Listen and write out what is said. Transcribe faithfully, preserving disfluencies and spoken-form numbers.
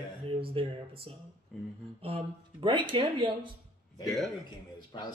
It was their episode. Mm-hmm. Um, great cameos. Yeah. Very good cameos. Probably.